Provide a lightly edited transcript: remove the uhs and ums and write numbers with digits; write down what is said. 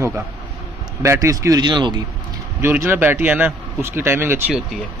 होगा, बैटरी उसकी ओरिजिनल होगी। जो ओरिजिनल बैटरी है ना उसकी टाइमिंग अच्छी होती है।